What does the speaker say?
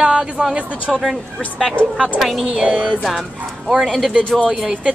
Dog, as long as the children respect how tiny he is, or an individual, you know, he fits.